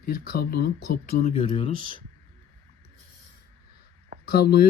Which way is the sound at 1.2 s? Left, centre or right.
Left.